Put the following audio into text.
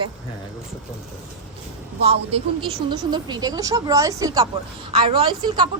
হ্যাঁ, 1150। ওয়াও, দেখুন কি সুন্দর সুন্দর প্রিন্ট। এগুলো সব রয়্যাল সিল্ক কাপড়। আর রয়্যাল সিল্ক কাপড়।